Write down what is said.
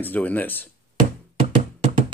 Doing this.